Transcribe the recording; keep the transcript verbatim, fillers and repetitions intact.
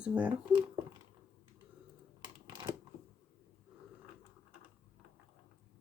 Зверху.